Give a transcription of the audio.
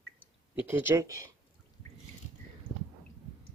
Bitecek.